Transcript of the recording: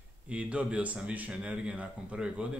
I dobio sam više energije nakon prve godine.